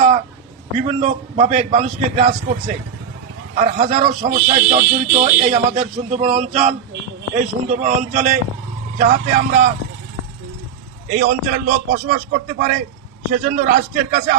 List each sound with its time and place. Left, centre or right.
0.8 s a man's voice: centre
11.1 s a man's voice: right